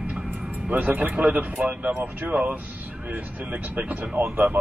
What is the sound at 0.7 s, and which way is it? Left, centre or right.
Speech, right.